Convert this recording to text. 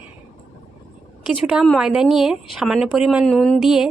কিছুটা ময়দা নিয়ে সামান্য পরিমাণ নুন দিয়ে।